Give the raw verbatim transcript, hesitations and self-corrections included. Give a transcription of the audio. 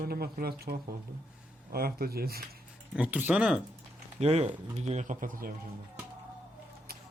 Oynamak biraz tuhaf oldu. Ayakta cez. Otursana. Yo yo, videoyu kapatacağım şimdi.